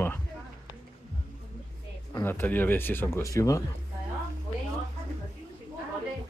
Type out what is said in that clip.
Nathalie avait essayé son costume.